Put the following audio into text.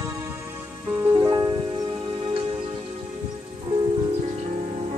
(no speech)